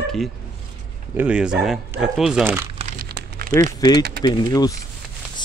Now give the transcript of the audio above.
Aqui. Beleza, né? Tratorzão. Perfeito, pneus.